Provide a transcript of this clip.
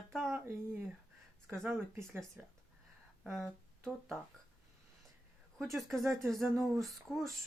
І сказали після свят. То так. Хочу сказати за нову скош.